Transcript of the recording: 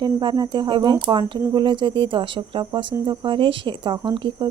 বানাতে হবে এবং কন্টেন্টগুলো যদি দর্শকরা পছন্দ করে সে তখন কি করবে।